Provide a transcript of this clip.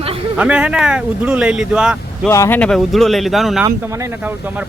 અમે હે ને ઉધડું લઈ લીધું. આ જો, આ હે ને ભાઈ, ઉધડું લઈ લીધું. આનું નામ તો મને નથી આવડતું. અમારે.